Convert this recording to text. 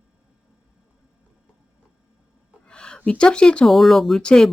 윗접시 저울로 물체의